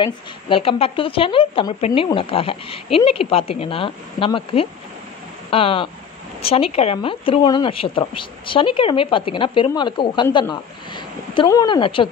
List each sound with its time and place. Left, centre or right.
0.0 s speech: left